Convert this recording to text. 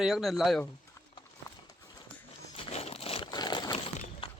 એકને જ લાવ્યો.